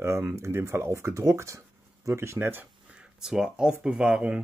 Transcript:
In dem Fall aufgedruckt. Wirklich nett zur Aufbewahrung.